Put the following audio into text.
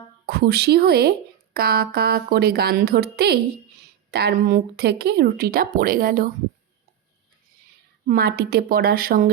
খুশি হয়ে কা কা করে গান ধরতেই তার মুখ থেকে রুটিটা পড়ে গেল। মাটিতে পড়ার সঙ্গে।